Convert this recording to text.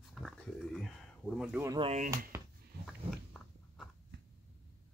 Okay, what am I doing wrong?